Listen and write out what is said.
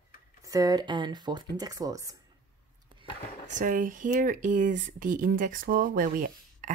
Third and fourth index laws. So here is the index law where we